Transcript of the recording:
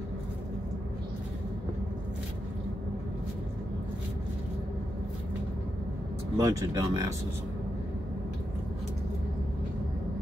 Bunch of dumbasses.